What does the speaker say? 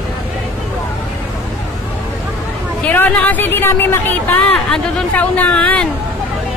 Si Rona kasi di namin makita. Ando dun sa unahan.